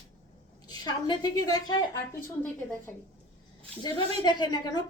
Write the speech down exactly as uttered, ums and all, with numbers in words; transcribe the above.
সামনে থেকে দেখাই আর পিছন থেকে দেখাই, যেভাবেই দেখাই না কেন।